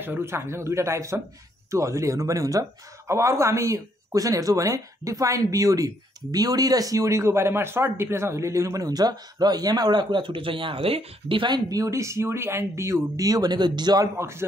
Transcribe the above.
टाइप्सहरू छ हामीसँग, दुईवटा टाइप्स छन्, त्यो हजुरले हेर्नु पनि हुन्छ। अब अर्को हामी क्वेसन हेर्छौँ भने define BOD. BOD र सिओडीको बारेमा सर्ट डिफिनेसन हजुरले लेख्नु पनि हुन्छ। र यहाँमा एउटा कुरा छुटेको छ यहाँ है, define BOD, COD and DO। DO भनेको डिजल्भ अक्सिजन।